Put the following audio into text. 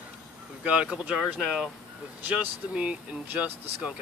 We've got a couple jars now with just the meat and just the skunk.